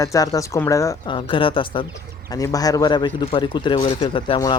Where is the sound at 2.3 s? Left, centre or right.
Left.